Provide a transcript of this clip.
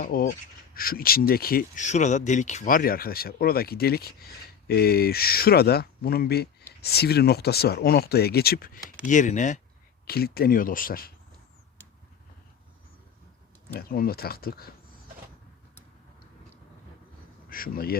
O şu içindeki şurada delik var ya arkadaşlar. Oradaki delik şurada bunun bir sivri noktası var. O noktaya geçip yerine kilitleniyor dostlar. Evet, onu da taktık. Şunu da.